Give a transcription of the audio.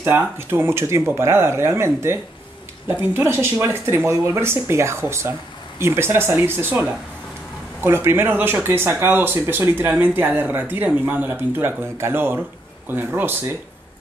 Esta, que estuvo mucho tiempo parada realmente, la pintura ya llegó al extremo de volverse pegajosa y empezar a salirse sola. Con los primeros dojos que he sacado se empezó literalmente a derretir en mi mano la pintura con el calor, con el roce.